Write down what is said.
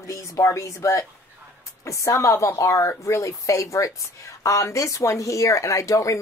These Barbies, but some of them are really favorites. This one here, and I don't remember.